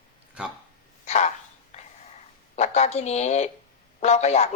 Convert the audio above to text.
ครับ ค่ะ แล้วก็ทีนี้เราก็อยาก